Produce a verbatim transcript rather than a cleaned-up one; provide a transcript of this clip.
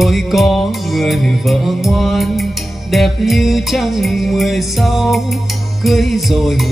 Tôi có người vợ ngoan, đẹp như trăng mười sáu, cưới rồi.